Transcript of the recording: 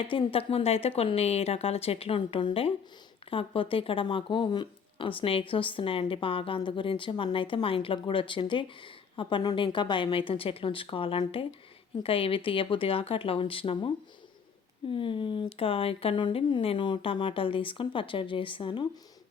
అయితే ఇంతకుముందు అయితే కొన్ని రకాల చెట్లు ఉంటుండే, కాకపోతే ఇక్కడ మాకు స్నేక్స్ వస్తున్నాయండి బాగా. అందు గురించి మొన్న అయితే మా ఇంట్లోకి కూడా వచ్చింది. అప్పటి నుండి ఇంకా భయం అవుతుంది చెట్లు ఉంచుకోవాలంటే. ఇంకా ఏవి తీయబుద్ధి కాక అట్లా ఉంచినాము. ఇంకా ఇక్కడ నుండి నేను టమాటాలు తీసుకొని పచ్చడి చేస్తాను.